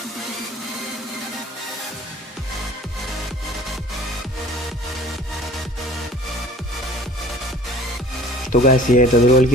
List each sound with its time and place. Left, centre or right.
8.6 s speech: left